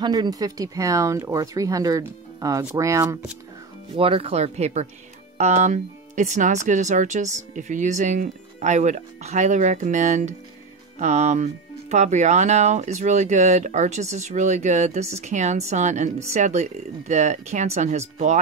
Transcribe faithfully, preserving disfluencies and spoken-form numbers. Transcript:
hundred fifty pound or three hundred uh, gram watercolor paper. Um, it's not as good as Arches. If you're using, I would highly recommend um, Fabriano is really good. Arches is really good. This is Canson, and sadly, the Canson has bought.